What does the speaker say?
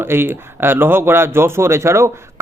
এই লোহাগড়া, যশোর, এছাড়াও।